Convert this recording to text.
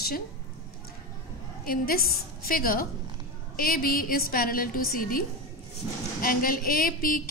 In this figure, AB is parallel to CD. Angle APQ